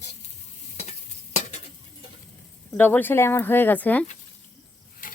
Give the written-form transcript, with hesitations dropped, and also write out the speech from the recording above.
Double সেলাই আমার হয়ে গেছে।